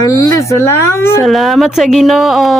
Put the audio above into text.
Hala, salamat. Salamat sa Ginoo.